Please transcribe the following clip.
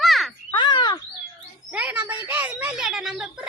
ஆ. டேய், நம்ம கிட்ட எதுவுமே இல்லையாடா, நம்ம எப்படி?